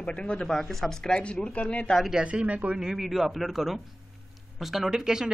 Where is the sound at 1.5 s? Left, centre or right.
Left.